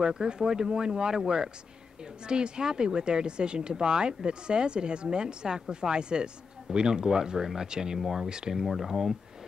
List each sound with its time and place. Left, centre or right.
0.0 s speech: right
8.6 s speech: centre